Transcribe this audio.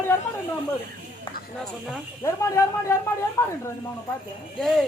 எருமாடு பாரு. என்ன சொன்ன? எருமாடு எருமாடு எருமாடு எருமாடுன்ற அவனை பார்த்து. டேய்.